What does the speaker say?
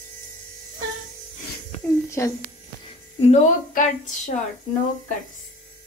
चल, no cuts short, no cuts.